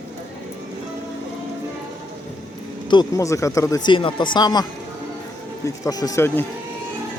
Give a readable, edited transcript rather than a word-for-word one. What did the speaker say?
Тут музика традиційна та сама, тільки то, що сьогодні.